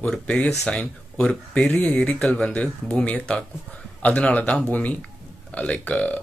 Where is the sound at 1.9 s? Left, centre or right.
Left.